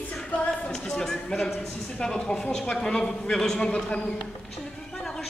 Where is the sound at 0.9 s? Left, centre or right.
Centre.